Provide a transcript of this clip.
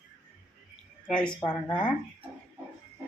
Rice பாருங்கள்.